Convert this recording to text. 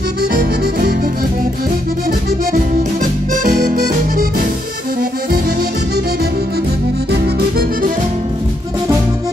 (no speech)